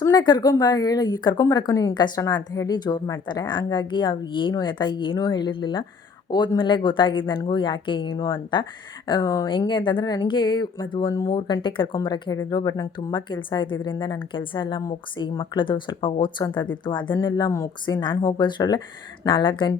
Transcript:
ಸುಮ್ಮನೆ ಕರ್ಕೊಂಬ ಹೇಳು, ಈ ಕರ್ಕೊಂಬರೋಕ್ಕೂ ನಿನ್ಗೆ ಕಷ್ಟನಾ ಅಂತ ಹೇಳಿ ಜೋರು ಮಾಡ್ತಾರೆ. ಹಂಗಾಗಿ ಅವ್ರು ಏನು ಎತ್ತ ಏನೂ ಹೇಳಿರಲಿಲ್ಲ. ಹೋದ್ಮೇಲೆ ಗೊತ್ತಾಗಿದ್ದು ನನಗೂ ಯಾಕೆ ಏನು ಅಂತ. ಹೆಂಗೆ ಅಂತಂದರೆ, ನನಗೆ ಅದು ಒಂದು 3 ಗಂಟೆಗೆ ಕರ್ಕೊಂಬರೋಕ್ಕೆ ಹೇಳಿದರು. ಬಟ್ ನಂಗೆ ತುಂಬ ಕೆಲಸ ಇದ್ದಿದ್ದರಿಂದ ನನ್ನ ಕೆಲಸ ಎಲ್ಲ ಮುಗಿಸಿ, ಮಕ್ಕಳದು ಸ್ವಲ್ಪ ಓದಿಸೋಂಥದ್ದಿತ್ತು, ಅದನ್ನೆಲ್ಲ ಮುಗಿಸಿ ನಾನು ಹೋಗೋಷ್ಟರಲ್ಲೇ 4 ಗಂಟೆ.